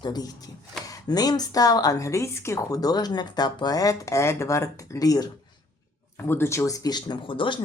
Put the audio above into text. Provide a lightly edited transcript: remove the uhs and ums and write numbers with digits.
Столітті. Ним став англійський художник та поет Едвард Лір. Будучи успішним художником,